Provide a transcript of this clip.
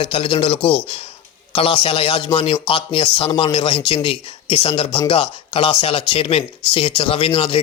తల్లిదండ్రులకు కళాశాల యాజమాన్యం ఆత్మీయ సన్మానం నిర్వహించింది. ఈ సందర్భంగా కళాశాల చైర్మన్ సిహెచ్ రవీంద్రనాథ్.